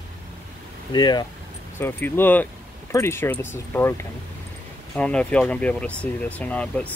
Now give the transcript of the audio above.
Yeah, so if you look, I'm pretty sure this is broken. I don't know if y'all are gonna be able to see this or not, but